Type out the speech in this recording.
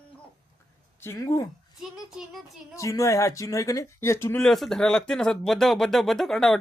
चिंगू. चिनू, चिनू, चिनू. चिनू आहे हा, चिनू आहे का नाही? या चिनूला असं धरायला लागते ना, असं बद बद बद करडा.